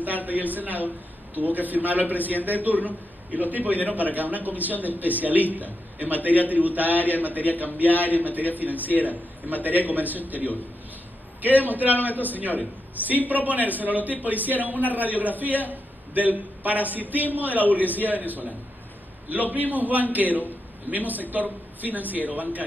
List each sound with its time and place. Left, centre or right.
0.0 s a sound: right
0.5 s a man's voice: right
11.4 s a man's voice: right
19.7 s a man's voice: right